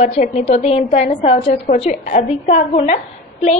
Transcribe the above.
చట్నీతో దేంతో అయినా సర్వ్ చేసుకోవచ్చు. అది కాకుండా ప్లెయిన్.